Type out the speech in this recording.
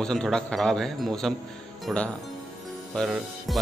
मौसम थोड़ा ख़राब है, मौसम थोड़ा पर।